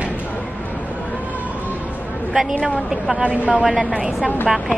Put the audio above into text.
Kanina muntik pa kaming mawalan ng isang bucket.